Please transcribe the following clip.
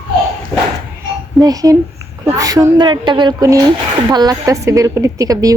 দেখেন খুব সুন্দর একটা বেলকনি, খুব ভালো লাগতেছে বেলকনির থেকে ভিউ।